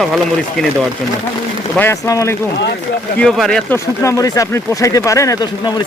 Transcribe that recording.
ভালো মরিচ কিনে দেওয়ার জন্য। তো ভাই আসসালামু আলাইকুম, কি ব্যাপার এত শুকনা মরিচ আপনি পোষাইতে পারেন? এত শুকনা মরিচ?